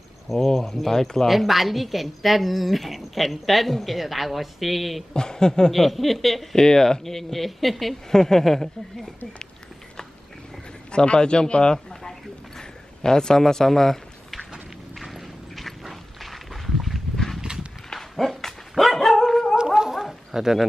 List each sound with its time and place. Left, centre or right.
0.6 s speech: centre
1.2 s a woman's voice: centre
5.1 s speech: centre
5.7 s a woman's voice: centre
6.5 s speech: centre
10.9 s a sound: left
13.4 s a man's voice: centre
15.0 s a sound: centre
17.8 s dog: centre
19.5 s dog: centre